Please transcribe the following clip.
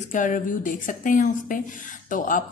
इसका रिव्यू देख सकते हैं उस पर, तो आप।